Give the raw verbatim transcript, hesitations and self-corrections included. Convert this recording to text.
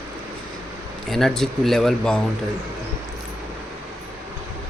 Energetic level బాగుంటుంది.